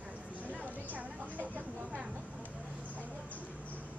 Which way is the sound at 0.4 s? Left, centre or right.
Right.